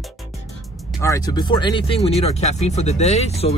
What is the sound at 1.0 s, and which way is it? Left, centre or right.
Speech, centre.